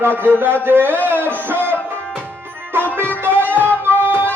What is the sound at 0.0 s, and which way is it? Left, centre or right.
Speech, right.